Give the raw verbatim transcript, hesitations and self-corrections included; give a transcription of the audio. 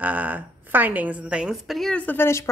uh, findings and things. But here's the finished product.